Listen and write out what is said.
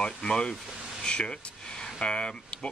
Mauve shirt. What